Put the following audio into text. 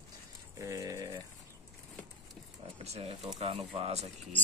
Vai precisar colocar no vaso aqui.